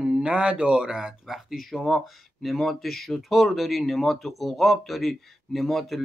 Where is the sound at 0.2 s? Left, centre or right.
Right.